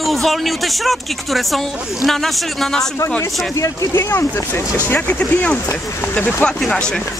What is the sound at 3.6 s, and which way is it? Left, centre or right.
Speech, left.